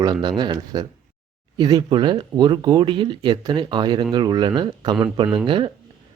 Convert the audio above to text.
தாங்க ஆன்சர். இதே போல் ஒரு கோடியில் எத்தனை ஆயிரங்கள் உள்ளன? கமெண்ட் பண்ணுங்கள்.